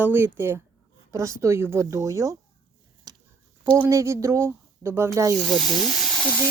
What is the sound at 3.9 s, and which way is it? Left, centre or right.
Speech, right.